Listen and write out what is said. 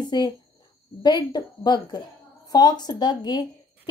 Is a bed bug. Fox dug a.